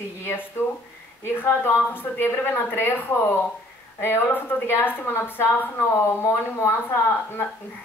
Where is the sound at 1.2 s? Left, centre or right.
Left.